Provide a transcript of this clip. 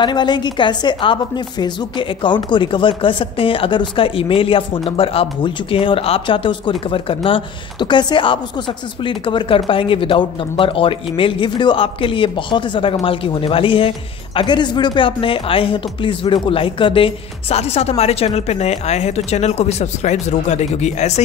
आने वाले हैं कि कैसे आप अपने फेसबुक के अकाउंट को रिकवर कर सकते हैं अगर उसका ईमेल या फ़ोन नंबर आप भूल चुके हैं और आप चाहते हो उसको रिकवर करना, तो कैसे आप उसको सक्सेसफुली रिकवर कर पाएंगे विदाउट नंबर और ईमेल। ये वीडियो आपके लिए बहुत ही ज़्यादा कमाल की होने वाली है। अगर इस वीडियो पे आप नए आए हैं तो प्लीज़ वीडियो को लाइक कर दें, साथ ही साथ हमारे चैनल पे नए आए हैं तो चैनल को भी सब्सक्राइब ज़रूर कर दें, क्योंकि ऐसे